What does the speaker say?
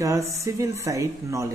Civil site knowledge.